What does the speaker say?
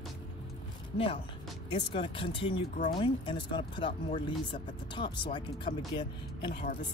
Now, it's going to continue growing and it's going to put out more leaves up at the top so I can come again and harvest.